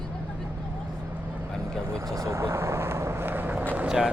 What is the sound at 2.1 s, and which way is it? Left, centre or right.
Vehicle, right.